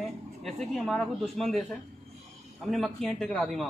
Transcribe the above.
जैसे कि हमारा कोई दुश्मन देश है, हमने मक्खी एंटर करा दी वहाँ।